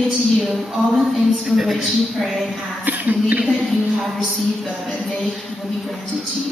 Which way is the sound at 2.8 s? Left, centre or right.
Right.